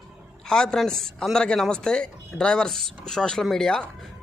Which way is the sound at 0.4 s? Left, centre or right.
Centre.